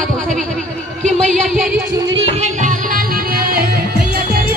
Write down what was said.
सभी कि मैया तेरी चुनरी है लाल लाल रे, मैया तेरी।